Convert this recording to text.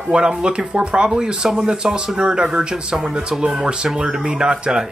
What I'm looking for probably is someone that's also neurodivergent, someone that's a little more similar to me, not